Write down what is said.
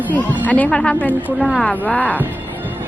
สิอันนี้เขาทำเป็นกุหลาบอะ